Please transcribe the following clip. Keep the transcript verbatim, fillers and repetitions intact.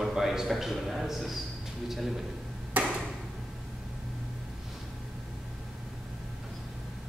By spectral analysis, which element?